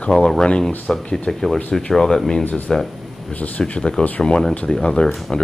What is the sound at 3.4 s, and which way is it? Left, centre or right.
Speech, left.